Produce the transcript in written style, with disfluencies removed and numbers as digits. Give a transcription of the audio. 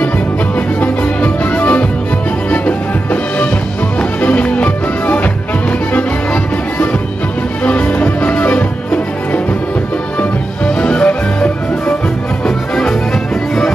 (no speech)